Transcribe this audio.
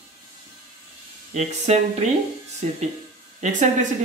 Eccentricity. Eccentricity.